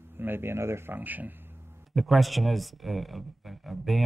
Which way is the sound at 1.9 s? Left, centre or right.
Centre.